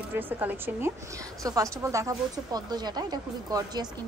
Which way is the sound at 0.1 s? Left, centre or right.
Centre.